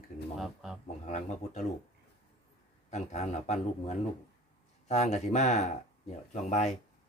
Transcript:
ขึ้นหมอง ครับครับ มองข้างหลังพระพุทธรูป ตั้งฐานแล้วปั้นรูปเหมือนรูปสร้างกสิมาเนี่ยช่วงบ่าย